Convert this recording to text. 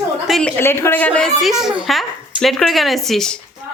তুই লেট করে কেন এসেছিস? হ্যাঁ, লেট করে কেন এসেছিস?